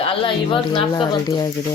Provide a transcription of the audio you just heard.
ಅಲ್ಲ, ಇವಾಗ ಜ್ಞಾಪಕ ಎಲ್ಲ ರೆಡಿಯಾಗಿದೆ.